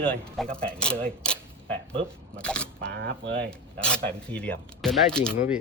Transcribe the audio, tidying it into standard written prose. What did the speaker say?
เลยนี่ก็แปะอย่างนี้เลย แปะปุ๊บมาป๊าบเลยแล้วก็แปะเป็นสี่เหลี่ยม จะได้จริงไหมพี่?